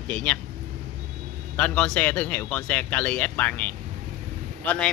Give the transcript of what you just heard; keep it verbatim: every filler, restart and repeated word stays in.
Chị nha. Tên con xe, thương hiệu con xe Cali S ba nghìn. Bên em.